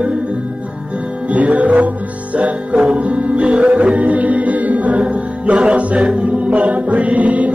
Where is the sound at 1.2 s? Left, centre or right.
Right.